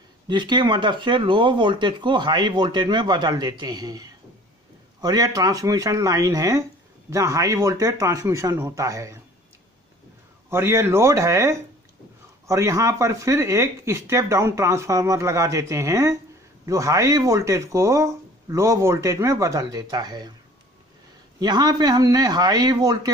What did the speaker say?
जिसकी मदद से लो वोल्टेज को हाई वोल्टेज में बदल देते हैं। और यह ट्रांसमिशन लाइन है जहां high voltage transmission होता है। और ये लोड है और यहाँ पर फिर एक step down transformer लगा देते हैं जो हाई वोल्टेज को लो वोल्टेज में बदल देता है। यहाँ पे हमने हाई वोल्टेज।